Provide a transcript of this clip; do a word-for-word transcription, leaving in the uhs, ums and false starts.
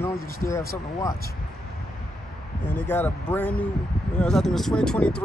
On, you can still have something to watch. And they got a brand new, I think it was twenty twenty-three.